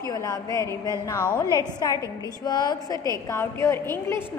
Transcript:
You all are very well. Now let's start English work. So take out your English.